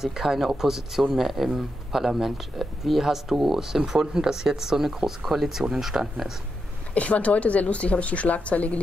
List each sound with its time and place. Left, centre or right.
0.0 s a man's voice: centre
6.9 s speech: left